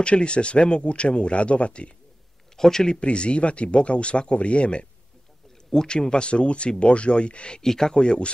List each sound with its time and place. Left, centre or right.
0.0 s speech: left
2.5 s speech: centre
3.0 s speech: left
5.7 s speech: centre
7.6 s speech: centre